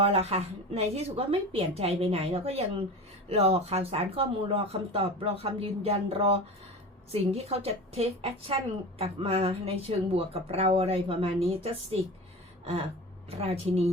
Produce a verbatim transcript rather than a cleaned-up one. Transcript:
ละค่ะ ในที่สุดก็ไม่เปลี่ยนใจไปไหน เราก็ยังรอข่าวสารข้อมูลรอคำตอบ รอคำยืนยันรอ สิ่งที่เขาจะ take action กลับมาในเชิงบวกกับเราอะไรประมาณนี้ Justice ราชินี